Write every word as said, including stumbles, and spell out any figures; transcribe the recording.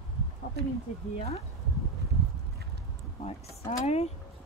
Pop it into here, like so.